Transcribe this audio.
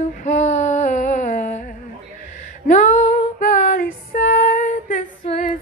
Apart. Nobody said this was.